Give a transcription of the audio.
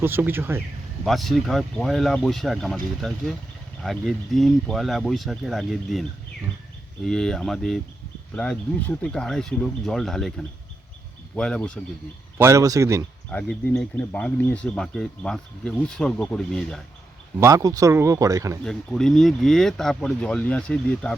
উৎসব কিছু হয়? বাৎসরিক হয় পয়লা বৈশাখ আমাদের, যেটা হচ্ছে আগের দিন, পয়লা বৈশাখের আগের দিন এই আমাদের প্রায় 200 থেকে 250 লোক জল ঢালে এখানে পয়লা বৈশাখের দিন। পয়লা বৈশাখের দিন। আগের দিন এখানে বাঁক নিয়ে এসে বাঁককে উৎসর্গ করে নিয়ে যায়। বাঁক উৎসর্গ করে এখানে? করে নিয়ে গিয়ে তারপরে জল নিয়ে আসে, দিয়ে তারপর।